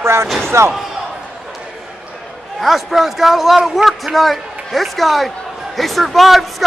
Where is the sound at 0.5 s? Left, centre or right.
Right.